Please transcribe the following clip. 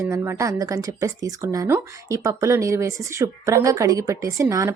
అనమాట, అందుకని చెప్పేసి తీసుకున్నాను. ఈ పప్పులో నీరు వేసేసి శుభ్రంగా కడిగి పెట్టేసి నాన.